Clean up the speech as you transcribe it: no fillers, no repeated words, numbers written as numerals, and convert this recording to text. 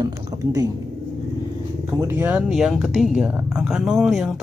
Angka penting. Kemudian yang ketiga, angka 0 yang